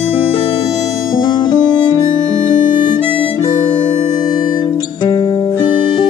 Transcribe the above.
(no speech)